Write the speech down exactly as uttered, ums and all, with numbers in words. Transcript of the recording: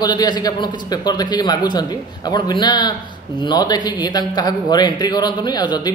ଯଦି ଆସିକି ଆପଣ କିଛି ପେପର ଦେଖିକି ମାଗୁଛନ୍ତି, ଆପଣ ବିନା ନ ଦେଖିକି ତାଙ୍କୁ କାହାକୁ ଘରେ ଏଣ୍ଟ୍ରି କରନ୍ତୁନି। ଆଉ ଯଦି।